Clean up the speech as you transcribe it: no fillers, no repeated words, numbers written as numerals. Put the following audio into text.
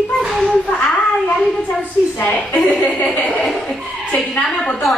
Υπάρχει Α, η άλλη είναι τσαουσίσα, ε. Ξεκινάμε από τώρα.